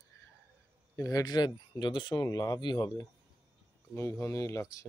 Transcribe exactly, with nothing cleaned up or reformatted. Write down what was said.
এই ভ্যারাইটিটা যথেষ্ট লাভই হবে, ওই ধরনেরই লাগছে।